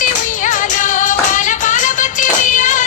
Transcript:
ఉయ్యాలో, పాల పాల బత్తి ఉయ్యాలో.